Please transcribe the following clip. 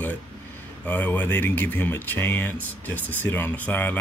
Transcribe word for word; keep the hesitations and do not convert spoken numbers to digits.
But uh, well, they didn't give him a chance just to sit on the sideline.